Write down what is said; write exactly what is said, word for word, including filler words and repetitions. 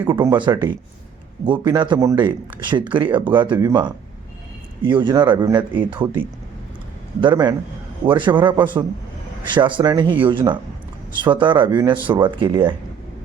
कुटुंबासाठी गोपीनाथ मुंडे शेतकरी अपघात विमा योजना राबविण्यात येत होती. दरम्यान वर्षभरापासून शासनाने ही योजना स्वतः राबविण्यास सुरुवात केली आहे.